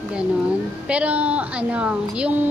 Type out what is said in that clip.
Ganon. Pero ano, yung